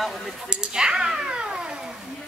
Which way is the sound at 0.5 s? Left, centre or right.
Centre.